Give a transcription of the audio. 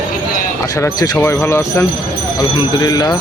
আশা রাখছি সবাই ভালো আছেন। আলহামদুলিল্লাহ।